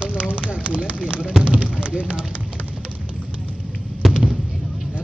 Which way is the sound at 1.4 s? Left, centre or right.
Right.